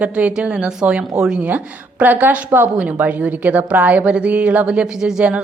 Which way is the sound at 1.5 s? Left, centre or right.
Right.